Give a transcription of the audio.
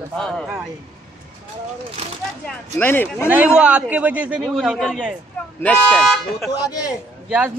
नहीं नहीं। नहीं, वो आपके वजह से नहीं, वो निकल जाए। Next time.